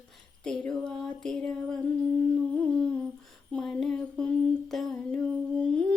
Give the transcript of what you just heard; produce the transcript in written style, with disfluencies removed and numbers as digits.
തിരുവാതിര വന്നു, മനവും തനുവും.